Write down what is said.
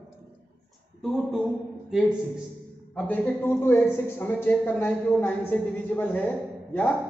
2286। अब देखिए 2286 हमें चेक करना है कि वो 9 से डिविजिबल है या।